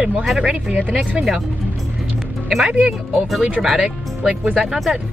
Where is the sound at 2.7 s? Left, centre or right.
Right.